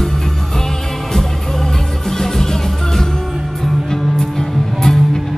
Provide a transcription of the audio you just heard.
I am home for recipe I see through.